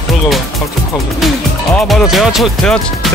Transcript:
그런가 봐. 박격하고. 아, 맞아. 대하천.